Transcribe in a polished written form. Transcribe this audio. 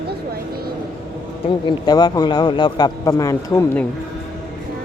ก็สวยดี ต้องแต่ว่าของเราเรากลับประมาณทุ่มหนึ่ง